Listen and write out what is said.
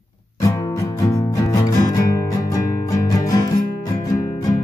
(no speech)